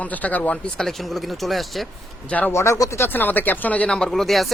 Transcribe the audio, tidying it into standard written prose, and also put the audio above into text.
50 টাকার one piece কালেকশনগুলো কিন্তু চলে আসছে। যারা অর্ডার করতে চাচ্ছেন, আমাদের ক্যাপশনে যে নাম্বারগুলো দেওয়া আছে।